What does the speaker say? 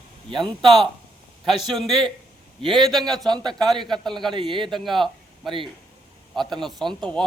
ఎంత కసి ఉంది, ఏ విధంగా సొంత కార్యకర్తలను కూడా ఏ విధంగా మరి అతను సొంత.